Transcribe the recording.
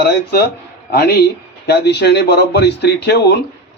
करायचं आणि ह्या दिशेने बरोबर इस्त्री ठेवून.